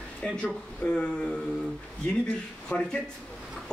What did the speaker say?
En çok yeni bir hareket.